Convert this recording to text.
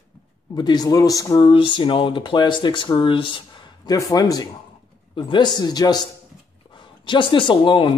With these little screws, you know, the plastic screws, they're flimsy. This is just this alone.